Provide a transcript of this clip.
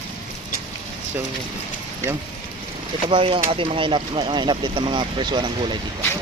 So, yan. Ito ba yung ating mga in-update na mga presyo ng gulay dito?